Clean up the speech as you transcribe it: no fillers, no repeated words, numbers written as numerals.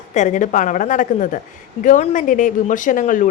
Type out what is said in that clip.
തെരഞ്ഞെടുപ്പാണ് അവിടെ നടക്കുന്നത്. ഗവൺമെൻറ്റിനെ വിമർശനങ്ങളിലൂടെ.